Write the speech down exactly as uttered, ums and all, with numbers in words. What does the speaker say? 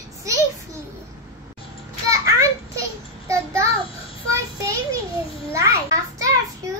Safely. The ant thanked the dog for saving his life. After a few